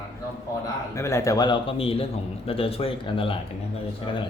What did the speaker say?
ก็พอได้ ไม่เป็นไรแต่ว่าเราก็มีเรื่องของเราจะช่วยการตลาดกันนะเราจะช่วยการตลาด